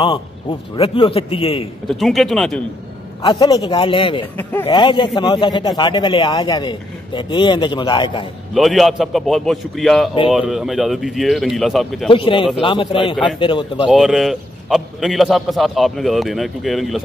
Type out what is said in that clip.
हाँ, खूबसूरत भी हो सकती है। अच्छा, चूंकि चुनाचे भी। असल च गल है वे कि जे समोसा सीधा साडे वेले आ जावे ते की इंदे च मुज़ायका है। लो जी, आप सबका बहुत बहुत शुक्रिया और हमें इजाजत दीजिए। रंगीला साहब के चैनल खुश रहें, सलामत रहें, हंसते रहो। और अब रंगीला साहब का साथ आपने ज़्यादा देना है क्योंकि रंगीला।